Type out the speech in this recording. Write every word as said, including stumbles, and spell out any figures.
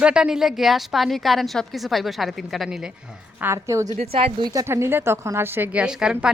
পুরোটা নিলে গ্যাস, পানি, কারেন্ট সব কিছু পাইবো সাড়ে তিন কাঠা নিলে। আর কেউ যদি চায় দুই কাঠা নিলে তখন আর সে গ্যাস, কারেন্ট, পানি।